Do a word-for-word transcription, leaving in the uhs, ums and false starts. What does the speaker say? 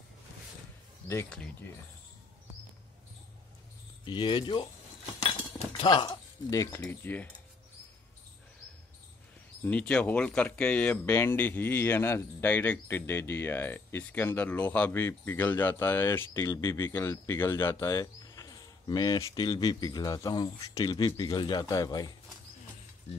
देख लीजिए, ये जो था देख लीजिए, नीचे होल करके ये बैंड ही है ना डायरेक्ट दे दिया है। इसके अंदर लोहा भी पिघल जाता है, स्टील भी पिघल पिघल जाता है। मैं स्टील भी पिघलाता हूँ, स्टील भी पिघल जाता है भाई।